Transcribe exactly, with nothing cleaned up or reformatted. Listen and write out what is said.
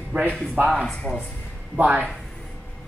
Break his balance first by.